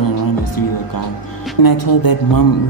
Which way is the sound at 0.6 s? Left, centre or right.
Left.